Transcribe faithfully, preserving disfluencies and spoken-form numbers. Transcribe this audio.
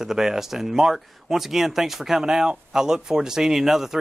Of the best. And Mark, once again, thanks for coming out. I look forward to seeing you in another three.